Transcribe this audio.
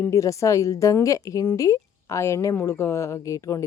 ಹಿಂಡಿ ರಸ ಇಲ್ದಂಗೆ ಹಿಂಡಿ ಆ ಎಣ್ಣೆ ಮುಳುಗೋ ಹಾಗೆ ಇಟ್ಕೊಂಡಿದ್ದೀನಿ.